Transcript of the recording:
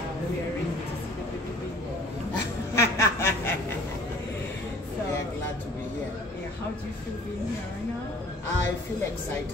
We are ready to see the baby being born. So, We are glad to be here. Yeah, how do you feel being here right now? I feel excited.